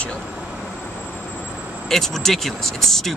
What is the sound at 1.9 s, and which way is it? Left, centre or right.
Speech, centre.